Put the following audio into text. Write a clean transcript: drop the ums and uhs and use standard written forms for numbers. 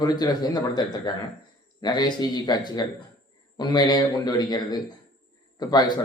பொருட்செலவு செய்து இந்த படத்தை எடுத்திருக்காங்க. நிறைய சிஜி காட்சிகள், உண்மையிலேயே குண்டு வெடிக்கிறது, துப்பாக்கி.